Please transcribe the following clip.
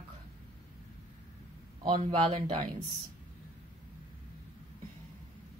On Valentine's.